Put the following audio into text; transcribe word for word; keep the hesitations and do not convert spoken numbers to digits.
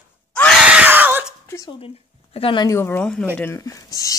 Ah! Chris Hogan. I got ninety overall. No, I didn't.